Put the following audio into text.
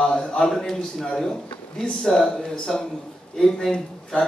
Alternative scenario, these some 8-9 factors.